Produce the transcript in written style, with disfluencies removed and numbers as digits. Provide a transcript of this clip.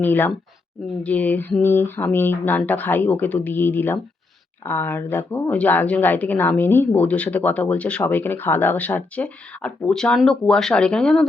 নিলাম যে আমি এই নানটা খাই, ওকে তো দিয়েই দিলাম। আর দেখো ওই যে আরেকজন গাড়ি থেকে নামেনি, বৌদির সাথে কথা বলছে, সবাই এখানে খাওয়া দাওয়া সারছে। আর প্রচণ্ড কুয়াশা, আর এখানে জানো তো।